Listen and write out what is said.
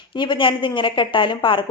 ഇനിയിപ്പോൾ ഞാനിത് ഇങ്ങനെ കെട്ടാലും പാറ.